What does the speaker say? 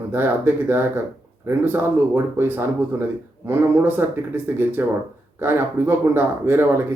అద్దంకి దయాకర్ 2 సార్లు ఓడిపోయి సానుభూతి ఉన్నది. మొన్న మూడోసారి టికెట్ ఇస్తే గెలిచేవాడు, కానీ అప్పుడు ఇవ్వకుండా వేరే వాళ్ళకి.